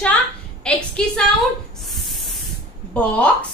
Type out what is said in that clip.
X की sound box.